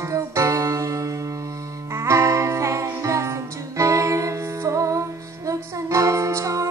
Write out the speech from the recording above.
Go be. I've had nothing to live for. Looks like nothing's gonna.